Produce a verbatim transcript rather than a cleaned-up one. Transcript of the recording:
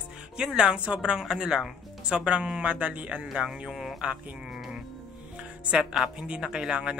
Yun lang, sobrang ano lang, sobrang madalian lang yung aking setup. Hindi na kailangan.